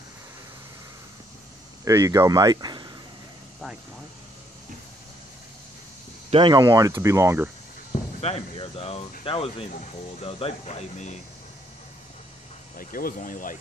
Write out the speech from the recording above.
There you go, mate. Thanks, Mike. Dang, I wanted it to be longer. Same here, though. That wasn't even cool, though. They played me. Like, it was only like